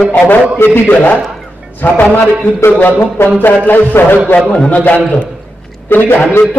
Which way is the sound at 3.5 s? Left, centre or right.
Left.